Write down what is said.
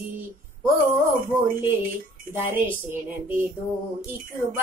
ओ भोले दर्शन दे दो एक।